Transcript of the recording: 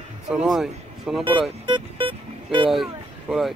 Sonó ahí, sonó por ahí. Mira ahí, por ahí.